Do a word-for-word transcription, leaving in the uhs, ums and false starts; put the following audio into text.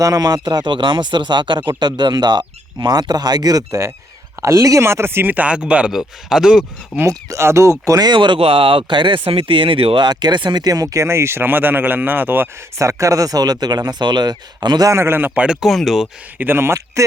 ಮಾತ್ರ ಅಥವಾ ಗ್ರಾಮಸ್ಥರು ಸಹಕಾರ ಕೊಟ್ಟದ್ದರಿಂದ ಮಾತ್ರ ಆಗಿರುತ್ತೆ. ಅಲ್ಲಿಗೆ ಮಾತ್ರ ಸೀಮಿತ ಆಗಬಾರ್ದು. ಅದು ಮುಕ್ತ, ಅದು ಕೊನೆಯವರೆಗೂ ಆ ಕೆರೆ ಸಮಿತಿ ಏನಿದೆಯೋ ಆ ಕೆರೆ ಸಮಿತಿಯ ಮುಖೇನ ಈ ಶ್ರಮದಾನಗಳನ್ನು ಅಥವಾ ಸರ್ಕಾರದ ಸವಲತ್ತುಗಳನ್ನು, ಸವಲ ಅನುದಾನಗಳನ್ನು ಪಡ್ಕೊಂಡು ಇದನ್ನು ಮತ್ತೆ.